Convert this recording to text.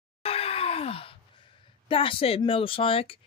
That's it, Metal Sonic.